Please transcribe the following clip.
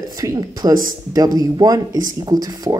3 plus W1 is equal to 4.